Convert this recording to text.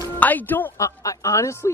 I honestly